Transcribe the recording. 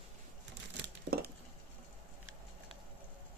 (no speech)